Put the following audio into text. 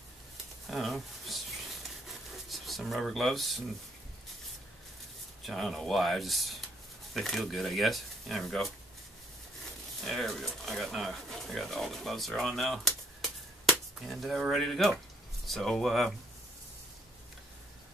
I don't know, some rubber gloves, and I don't know why, they feel good, I guess. There we go. There we go. I got all the gloves are on now, and we're ready to go. So.